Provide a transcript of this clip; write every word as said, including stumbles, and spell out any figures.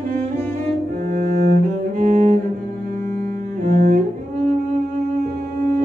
(no speech)